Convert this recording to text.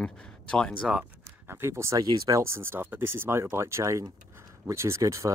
tightens up. And people say use belts and stuff, but this is motorbike chain, which is good for